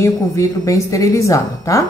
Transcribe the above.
Com o vidro bem esterilizado, tá?